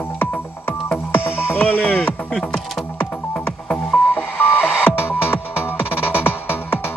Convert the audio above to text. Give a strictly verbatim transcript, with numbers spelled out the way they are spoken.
¡Ole!